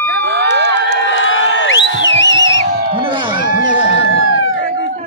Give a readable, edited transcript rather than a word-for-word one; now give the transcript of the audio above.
धन्यवाद, धन्यवाद।